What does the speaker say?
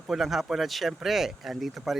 Po ng hapon at syempre, andito pa rin.